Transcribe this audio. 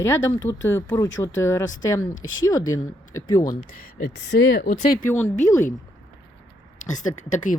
Рядом тут поруч от росте ще один піон. Це оцей піон білий, такий.